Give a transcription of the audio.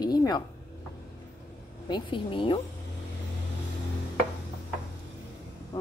Firme, ó. Bem firminho.